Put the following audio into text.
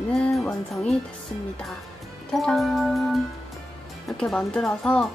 완성이 됐습니다. 짜잔! 이렇게 만들어서.